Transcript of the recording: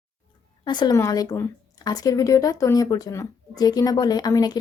আসসালামু আলাইকুম। আজকের ভিডিওটা তনিয়াপুর জন্য, যে কিনা বলে আমি নাকি।